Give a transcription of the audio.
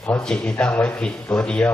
เพราะจิตที่ตั้งไว้ผิดตัวเดียว